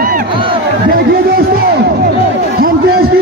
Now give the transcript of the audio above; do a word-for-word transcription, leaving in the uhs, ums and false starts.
देखिए दोस्तों, हम देश की।